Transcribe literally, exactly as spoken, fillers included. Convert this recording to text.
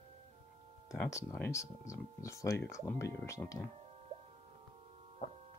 That's nice. It's a flag of Colombia or something.